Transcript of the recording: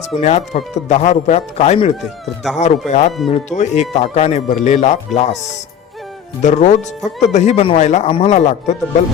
पुण्यात फक्त 10 रुपयात काय मिळते? तर 10 रुपयात मिळतो एक ताकाने भरलेला ग्लास. दररोज फक्त दही बनवायला आम्हाला लागतं तब्बल.